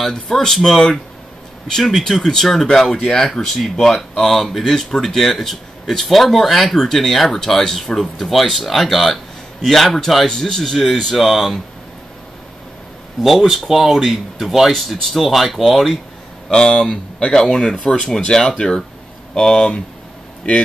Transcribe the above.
The first mode, you shouldn't be too concerned about with the accuracy, but it is pretty damn. It's far more accurate than he advertises for the device that I got. He advertises this is his lowest quality device that's still high quality. I got one of the first ones out there.